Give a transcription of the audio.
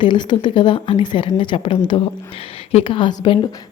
తెలుస్తుంది కదా అని శరణ్య చెప్పడంతో ఇక హస్బెండ్.